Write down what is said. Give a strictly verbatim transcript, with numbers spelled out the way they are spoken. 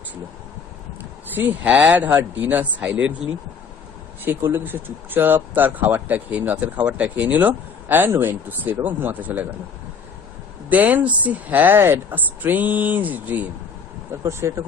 ছিল। She had her dinner silently. সে করলো কি, সে চুপচাপ তার খাবারটা খেয়ে, রাতের খাবারটা খেয়ে নিল, and went to sleep, এবং ঘুমাতে চলে গেল। Then she had a strange dream. তারপর সে একটা।